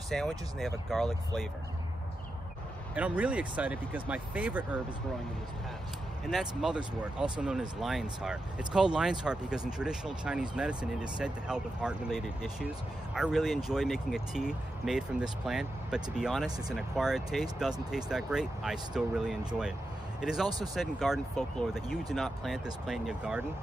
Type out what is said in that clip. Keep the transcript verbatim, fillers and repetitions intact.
Sandwiches, and they have a garlic flavor. And I'm really excited because my favorite herb is growing in this patch, and that's mother's wort, also known as lion's heart. It's called lion's heart because in traditional Chinese medicine, it is said to help with heart-related issues. I really enjoy making a tea made from this plant, but to be honest, it's an acquired taste, doesn't taste that great. I still really enjoy it. It is also said in garden folklore that you do not plant this plant in your garden.